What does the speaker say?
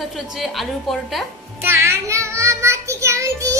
হচ্ছে আলুর পরোটা।